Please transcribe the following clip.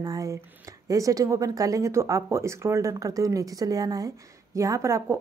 है। ये setting open कर लेंगे तो आपको स्क्रॉल डाउन करते हुए नीचे चले आना है। यहाँ पर आपको।